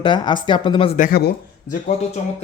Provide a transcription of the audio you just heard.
আজকে আপনাদের মাঝে দেখাবো যে কত চমৎকার।